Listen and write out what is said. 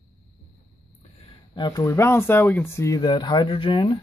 After we balance that, we can see that hydrogen